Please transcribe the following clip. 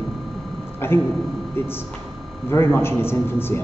I think it's very much in its infancy.